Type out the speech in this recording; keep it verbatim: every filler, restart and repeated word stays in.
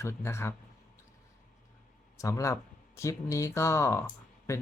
ชุดนะครับ สำหรับคลิปนี้ก็เป็น